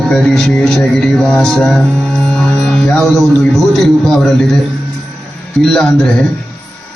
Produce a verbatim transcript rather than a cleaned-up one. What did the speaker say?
ಶೇಷಗಿರಿವಾಸ. ಯಾವುದೋ ಒಂದು ವಿಭೂತಿ ರೂಪ ಅವರಲ್ಲಿದೆ. ಇಲ್ಲ ಅಂದರೆ.